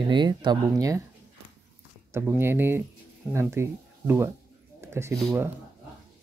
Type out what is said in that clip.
Ini tabungnya ini nanti dua, dikasih dua.